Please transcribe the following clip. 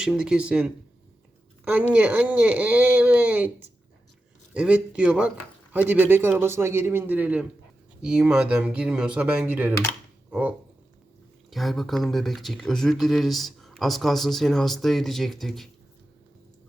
Şimdi kesin. Anne anne evet. Evet diyor bak. Hadi bebek arabasına geri bindirelim. İyi madem girmiyorsa ben girerim. O. Gel bakalım bebekçik. Özür dileriz. Az kalsın seni hasta edecektik.